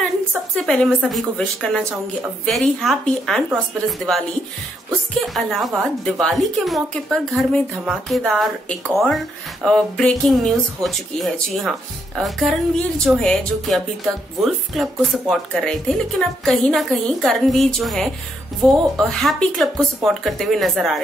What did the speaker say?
And सबसे पहले मैं सभी को विश करना चाहूंगी a very happy and prosperous Diwali. उसके अलावा दिवाली के मौके पर घर में धमाकेदार एक और ब्रेकिंग न्यूज हो चुकी है। जी हाँ, करणवीर जो है, जो कि अभी तक वुल्फ क्लब को सपोर्ट कर रहे थे, लेकिन अब कहीं ना कहीं करणवीर जो है वो हैप्पी क्लब को सपोर्ट करते हुए नजर आ रहे।